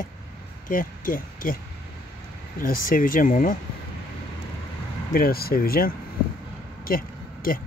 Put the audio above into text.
Gel gel gel. Biraz seveceğim onu. Biraz seveceğim. Gel gel.